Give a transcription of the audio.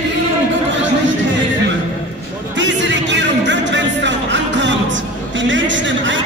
Regierung wird euch nicht helfen. Diese Regierung wird, wenn es darauf ankommt, die Menschen im